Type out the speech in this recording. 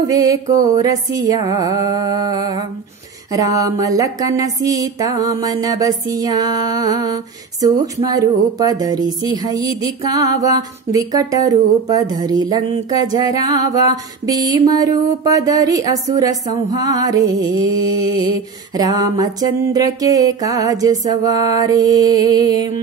को रसिया। राम लखन सीता मन बसिया। सूक्ष्म रूप धरि सिंहहि दिखावा, विकट रूप धरि लंक जरावा, भीम रूप धरि असुर संहारे, रामचंद्र के काज सवारे।